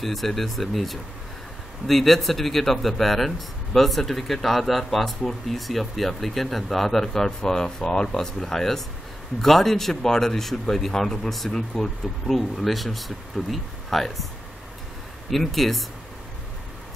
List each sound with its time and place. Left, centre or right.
0.0 s speech: centre
15.3 s speech: centre